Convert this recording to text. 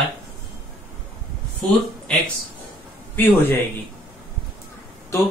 4xp हो जाएगी। तो।